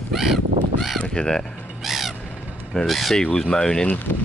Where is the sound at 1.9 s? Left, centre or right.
Centre.